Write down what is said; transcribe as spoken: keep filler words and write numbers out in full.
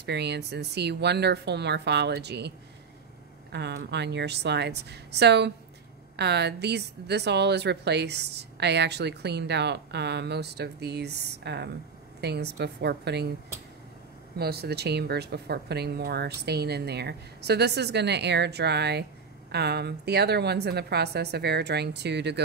Experience and see wonderful morphology um, on your slides. So uh, these, this all is replaced. I actually cleaned out uh, most of these um, things before putting most of the chambers before putting more stain in there. So this is gonna air dry. Um, the other one's in the process of air drying too to go.